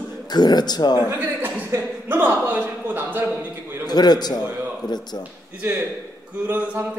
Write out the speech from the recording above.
그렇죠. 그렇게 되니까 이제 너무 아빠가 싫고 남자를 못 믿겠고 이런 그렇죠. 거예요. 그렇죠. 이제 그런 상태.